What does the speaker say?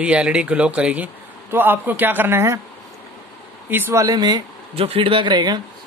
ये LED glow करेगी। तो आपको क्या करना है, इस वाले में जो फीडबैक रहेगा।